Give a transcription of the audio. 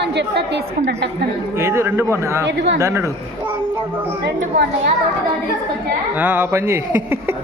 అని చెప్తా, తీసుకుంటాను టక్కన. ఏది? రెండు బాగున్నాయి. ఏది బాగుంది? దాన్ని అడుగు. రెండు బాగున్నాయా? అదొకటి ఇదొకటి తీసుకొచ్చా? ఆ పని చేయి.